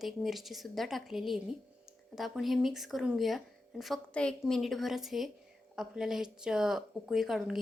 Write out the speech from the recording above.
एक मिरचीसुद्धा टाकलेली आहे मी. आता आपण हे मिक्स करून घेऊया आणि फक्त 1 मिनिटभरच हे आपल्याला हे उकळी काढून घ्यायची.